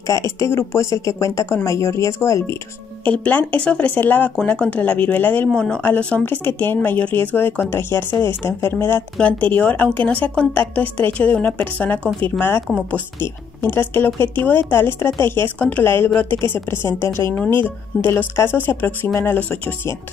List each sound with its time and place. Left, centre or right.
0.0 s speech: left
3.1 s speech: centre
5.5 s speech: centre; by 9.0 s left
9.2 s speech: centre